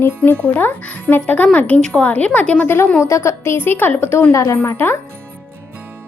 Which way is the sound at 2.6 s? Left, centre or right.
Left.